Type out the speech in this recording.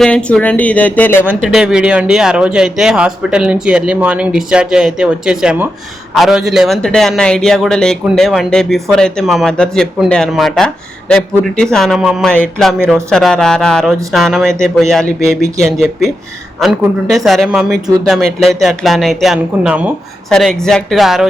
చూడండి, ఇదైతే 11th day video అండి. ఆ రోజు అయితే హాస్పిటల్ నుంచి early morning discharge అయితే వచ్చేసాము. ఆ రోజు 11th day అన్న ఐడియా కూడా లేకుండే, 1 డే బిఫోర్ అయితే మా మదర్ చెప్పుండే అనమాట, రేపు పురిటి స్నానం అమ్మ, ఎట్లా మీరు వస్తారా రారా, ఆ రోజు స్నానం అయితే పోయాలి బేబీకి అని చెప్పి అనుకుంటుంటే, సరే మమ్మీ చూద్దాం ఎట్లయితే అట్లా అని అయితే అనుకున్నాము. సరే ఎగ్జాక్ట్గా ఆ రోజు.